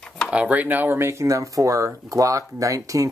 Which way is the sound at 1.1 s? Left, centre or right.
Right.